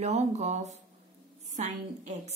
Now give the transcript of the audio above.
Log of sin x.